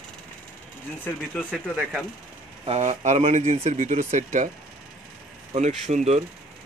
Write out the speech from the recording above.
জিন্সের ভিতর সেটটা দেখান। আরমানি জিন্সের ভিতরের সেটটা অনেক সুন্দর।